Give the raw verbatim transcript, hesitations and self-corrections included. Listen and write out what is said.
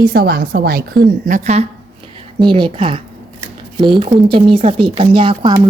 ที่สว่างไสวัยขึ้นนะคะ นี่เลยค่ะ หรือคุณจะมีสติปัญญาความ